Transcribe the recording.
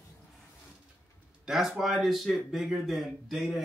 That's why this shit bigger than Data.